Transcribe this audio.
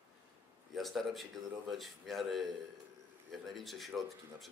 Ja staram się generować w miarę jak największe środki, na przykład.